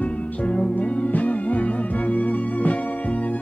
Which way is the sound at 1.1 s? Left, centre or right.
Left.